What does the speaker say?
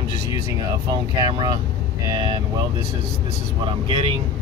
I'm just using a phone camera, and well, this is what I'm getting.